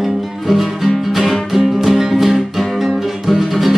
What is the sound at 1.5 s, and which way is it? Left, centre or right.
Music, centre.